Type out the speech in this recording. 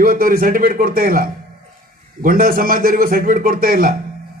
ಇವತ್ತು ಅವ್ರಿಗೆ ಸರ್ಟಿಫಿಕೇಟ್ ಕೊಡ್ತಾ ಇಲ್ಲ, ಗೊಂಡ ಸಮಾಜದವರಿಗೂ ಸರ್ಟಿಫಿಕೇಟ್ ಕೊಡ್ತಾ ಇಲ್ಲ.